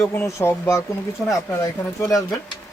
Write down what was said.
কোনো শপ বা কোনো কিছু না, আপনারা এখানে চলে আসবেন।